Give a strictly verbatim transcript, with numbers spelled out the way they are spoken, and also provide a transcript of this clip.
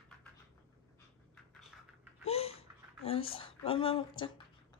알았어, 맘마 먹자.